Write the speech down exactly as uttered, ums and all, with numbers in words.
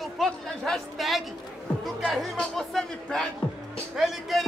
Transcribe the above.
Um pouco das hashtags. Tu quer rima, você me pede. Ele queria.